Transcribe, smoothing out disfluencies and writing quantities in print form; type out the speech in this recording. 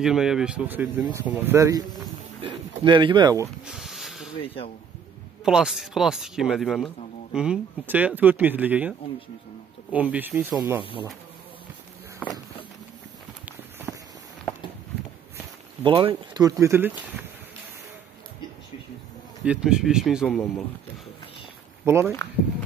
20ga 5 97 ming so'mdan. Bergi neniki bu? 45 bu. Plastik kiyma deyman-da. Necha 4 metrlik ekan. 15 ming so'mdan. 15 ming so'mdan bular. Bularning 4 metrlik 75 ming so'mdan bular. Bularning?